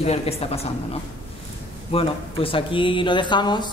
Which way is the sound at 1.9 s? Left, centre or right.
Left.